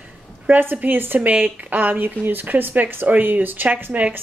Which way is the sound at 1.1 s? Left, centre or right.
Right.